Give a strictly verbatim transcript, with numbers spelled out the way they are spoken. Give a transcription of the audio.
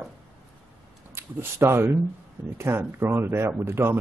with a stone, and you can't grind it out with a diamond.